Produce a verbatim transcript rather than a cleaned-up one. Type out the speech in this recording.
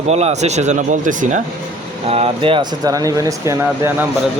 বলা আছে, সেজন্য বলতেছি না। আর দেয়া আছে, যারা নেবেন স্ক্যানার দেয়া নাম্বারে।